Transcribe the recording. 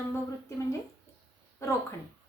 वृत्ती म्हणजे रोखणे.